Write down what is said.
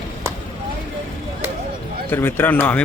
तर मित्रांनो, आम्ही.